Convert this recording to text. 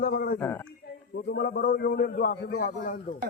पकडायची. तो तुम्हाला बरोबर घेऊन येईल, जो असेल तो वाचून आणतो.